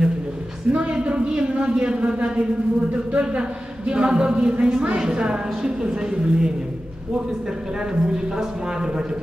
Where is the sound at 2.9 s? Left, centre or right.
Right.